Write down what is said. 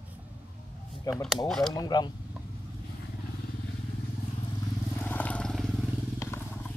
Cho bịt mũ để móng rong.